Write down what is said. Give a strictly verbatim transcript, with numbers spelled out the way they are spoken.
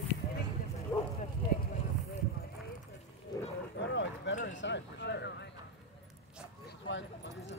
No, no, it's better inside for sure. That's why.